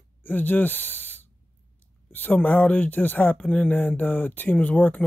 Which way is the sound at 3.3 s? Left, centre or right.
Left.